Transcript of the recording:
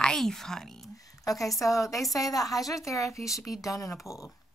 Honey. Okay, so they say that hydrotherapy should be done in a pool.